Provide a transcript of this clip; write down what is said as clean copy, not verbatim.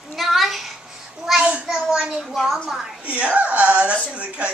Not like the one in Walmart. Yeah, that's because it